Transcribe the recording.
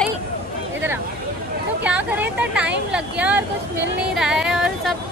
इधर आ। तो क्या करें, इतना टाइम लग गया और कुछ मिल नहीं रहा है और सब।